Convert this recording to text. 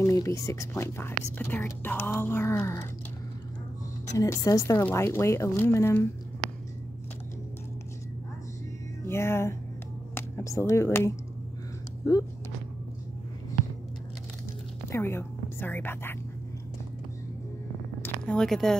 Maybe 6.5s, but they're $1. And it says they're lightweight aluminum. Yeah, absolutely. Oop. There we go. Sorry about that. Now look at this.